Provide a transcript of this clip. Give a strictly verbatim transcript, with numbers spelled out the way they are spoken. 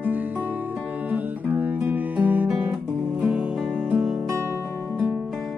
Dire allegri nel cuore.